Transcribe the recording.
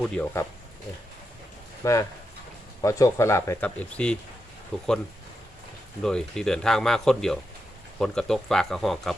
ผู้เดียวครับ มา ขอโชคขอลาภให้กับ FC ทุกคน โดยที่เดินทางมาคนเดียว ฝนกระตกฟ้ากระห้องกับ